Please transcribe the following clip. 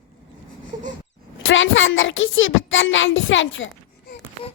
Friends అందరికీ చూపిస్తాను రండి ఫ్రెండ్స్.